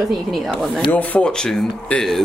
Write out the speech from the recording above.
I think you can eat that one though. Your fortune is.